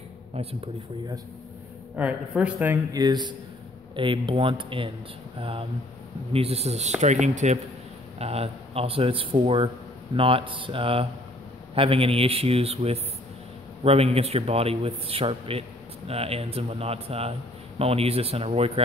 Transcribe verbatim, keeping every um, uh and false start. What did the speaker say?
Nice and pretty for you guys. All right, the first thing is a blunt end. Um, you can use this as a striking tip. Uh, also, it's for not uh, having any issues with rubbing against your body with sharp it, uh, ends and whatnot. Uh, you might wanna use this in a Roycraft.